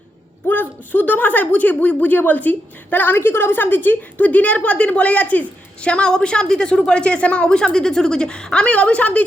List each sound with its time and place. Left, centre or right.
0.4 s speech: left